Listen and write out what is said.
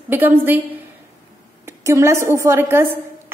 Becomes the cumulus oophoricus.